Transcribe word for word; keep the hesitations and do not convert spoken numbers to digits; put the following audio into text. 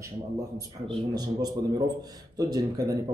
Нашим Аллахом, нашим Господом миров, в тот день, когда не.